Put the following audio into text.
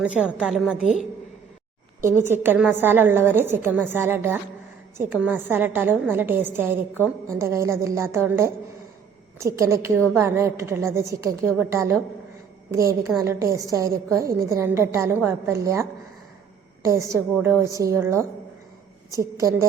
ചേർത്താലും മതി. ഇനി ചിക്കൻ മസാല ഉള്ളവർ ചിക്കൻ മസാല ഇടുക. ചിക്കൻ മസാല ഇട്ടാലും നല്ല ടേസ്റ്റ് ആയിരിക്കും. എന്റെ കയ്യിൽ അതില്ലാത്തതുകൊണ്ട് ചിക്കന്റെ ക്യൂബാണ് ഇട്ടിട്ടുള്ളത്. ചിക്കൻ ക്യൂബ് ഇട്ടാലും ഗ്രേവിക്ക് നല്ല ടേസ്റ്റ് ആയിരിക്കും. ഇനി ഇത് രണ്ടിട്ടാലും കുഴപ്പമില്ല, ടേസ്റ്റ് കൂടുകയോ ചെയ്യുള്ളൂ. ചിക്കന്റെ.